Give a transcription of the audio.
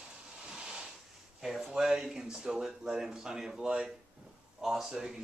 Halfway, you can still let in plenty of light. Also, you can